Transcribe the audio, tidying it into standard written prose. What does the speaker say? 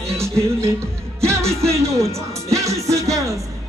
Kill me. Garrison youth, Garrison girls.